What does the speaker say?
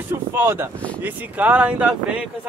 Acho foda. Esse cara ainda vem com essa.